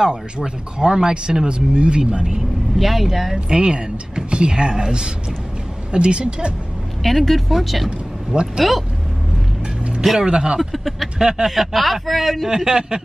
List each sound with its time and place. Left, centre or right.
0.0 s speech: right
2.8 s speech: centre
3.4 s speech: right
7.0 s speech: centre
10.2 s speech: right
10.6 s speech: centre
11.1 s speech: right
11.4 s speech: centre
12.4 s speech: right